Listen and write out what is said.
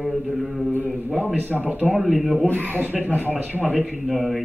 de le voir, mais c'est important, les neurones transmettent l'information avec une